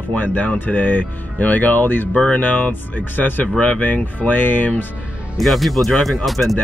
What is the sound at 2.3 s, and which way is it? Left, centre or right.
Speech, left.